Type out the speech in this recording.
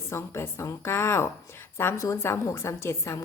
28 29 30 36 37 3